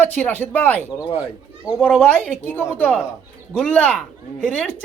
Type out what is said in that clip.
পাচ্ছি রাশিদ ভাই। বড় ভাই। ও বড় ভাই, এটা কি কবুতর? গুল্লা। রেড।